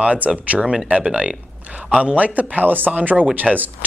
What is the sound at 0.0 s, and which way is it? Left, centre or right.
Speech, right.